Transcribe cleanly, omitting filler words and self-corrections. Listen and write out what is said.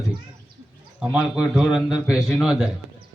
અમારે કોઈ ઢોર અંદર પેસી ન જાય.